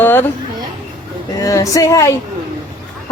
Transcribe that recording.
Yeah. Say hi.